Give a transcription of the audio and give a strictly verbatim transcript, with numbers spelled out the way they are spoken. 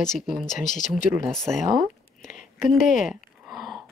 지금 잠시 정주를 놨어요. 근데.